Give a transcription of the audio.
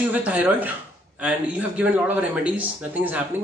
You have a thyroid and you have given a lot of remedies, nothing is happening.